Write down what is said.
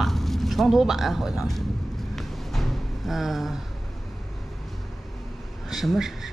床头板好像是，什么？